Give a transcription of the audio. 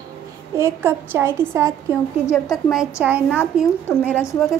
एक कप चाय के साथ, क्योंकि जब तक मैं चाय ना पीऊँ तो मेरा सुबह का।